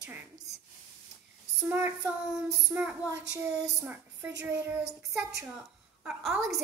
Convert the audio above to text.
Terms. Smartphones, smartwatches, smart refrigerators, etc. are all examples.